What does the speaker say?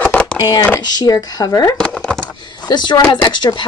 and sheer cover. This drawer has extra